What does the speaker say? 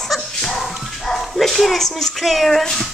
Look at us, Miss Clara.